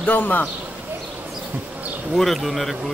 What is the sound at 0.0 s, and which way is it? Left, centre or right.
Speech, left.